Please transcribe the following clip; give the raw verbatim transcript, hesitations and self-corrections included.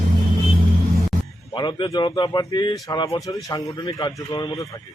ভারতীয় জনতা পার্টি সারা বছরই সাংগঠনিক কার্যক্রমের মধ্যে থাকে।